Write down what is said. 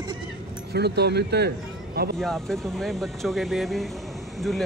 सुनो तो अमित, अब यहाँ पे तुम्हें बच्चों के लिए भी झूले।